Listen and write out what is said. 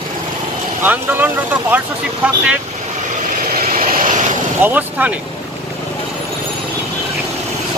আন্দোলনরত পার্শ্ব শিক্ষকদের অবস্থানে।